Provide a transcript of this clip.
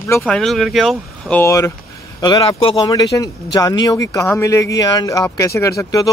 आप लोग फाइनल करके आओ, और अगर आपको अकोमोडेशन जाननी हो कि कहाँ मिलेगी एंड आप कैसे कर सकते हो तो।